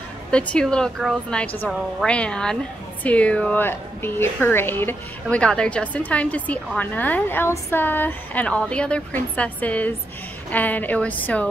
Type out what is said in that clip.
The two little girls and I just ran to the parade, and we got there just in time to see Anna and Elsa and all the other princesses, and it was so